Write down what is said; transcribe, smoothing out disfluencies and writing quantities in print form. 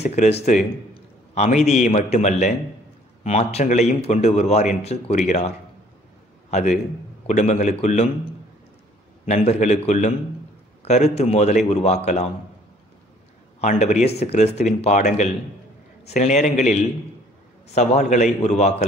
கிறிஸ்து அமைதியை மட்டுமல்ல, மாற்றங்களையும் கொண்டு வருவார் என்று கூறுகிறார். அது குடும்பங்களுக்குள்ளும் நண்பர்களுக்குள்ளும் கருத்து மோதலை உருவாக்கலாம். ஆண்டவர் இயேசு கிறிஸ்துவின் பாடங்கள் சில நேரங்களில் சவால்களை உருவாக்கலாம்.